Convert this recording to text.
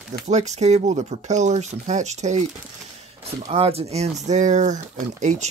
The flex cable, the propeller, some hatch tape, some odds and ends there, an